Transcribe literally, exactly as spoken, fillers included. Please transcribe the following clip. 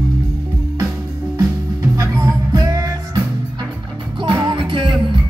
I gone past, gonna carry.